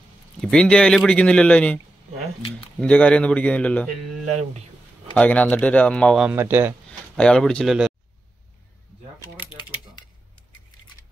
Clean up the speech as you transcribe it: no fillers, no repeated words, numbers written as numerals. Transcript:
ഇപ്പൊ ഇന്ത്യയിൽ പിടിക്കുന്നില്ലല്ലോ. ഇനി ഇന്ത്യക്കാരെയൊന്നും പിടിക്കുന്നില്ലല്ലോ. എല്ലാരും പിടിക്കും. അങ്ങനെ എന്നിട്ട് മറ്റേ അയാളെ പിടിച്ചില്ലല്ലോ.